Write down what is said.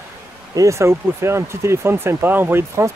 Et ça vous pouvez faire un petit téléphone sympa envoyé de France.